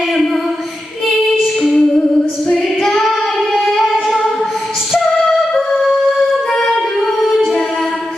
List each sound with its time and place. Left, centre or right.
1.0 s female singing: centre
2.9 s singing: centre
4.9 s music: centre
7.2 s music: centre